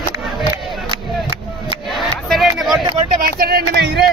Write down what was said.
පස්සට එන්න පොඩ්ඩ පොඩ්ඩ පස්සට එන්න මේ ඉරේ.